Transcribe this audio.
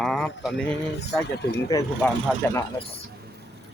ครับตอนนี้ใกล้จะถึงเทศบาลท่าชนะแล้วครับ